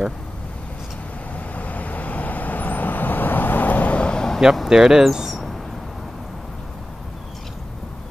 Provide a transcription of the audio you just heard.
Yep, there it is.